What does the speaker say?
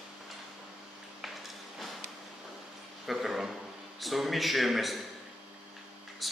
Петро. Совміщуємо.